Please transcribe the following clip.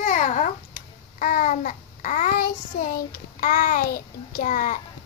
So, I think I got